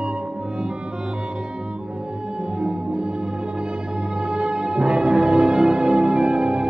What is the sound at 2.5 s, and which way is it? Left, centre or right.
Music, right.